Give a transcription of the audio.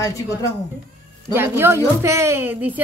El chico trajo. Ya vio, y usted diciendo.